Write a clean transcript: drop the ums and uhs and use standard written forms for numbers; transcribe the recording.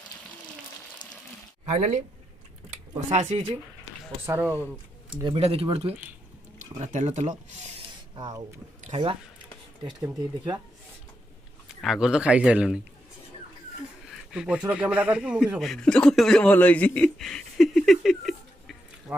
Finally କଷା ଆସିଯାଇଛି। କଷାର ଗ୍ରେଭିଟା ଦେଖିପାରୁଥିବେ, ପୁରା ତେଲ ତେଲ। ଆଉ ଖାଇବା, ଟେଷ୍ଟ କେମିତି ଦେଖିବା। ଆଗରୁ ତ ଖାଇସାରିଲୁନି। ତୁ ପଛର କ୍ୟାମେରା କରିକି, ମୁଁ କିସ କରିବି? ତୁ କହିବୁ ଯେ ଭଲ ହେଇଛି।